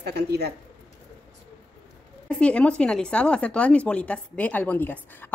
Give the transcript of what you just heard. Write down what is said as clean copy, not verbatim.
Esta cantidad. Así hemos finalizado hacer todas mis bolitas de albóndigas.